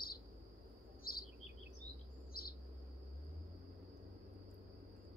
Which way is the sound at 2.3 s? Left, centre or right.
Left.